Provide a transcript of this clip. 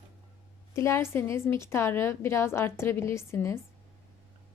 Dilerseniz miktarı biraz arttırabilirsiniz.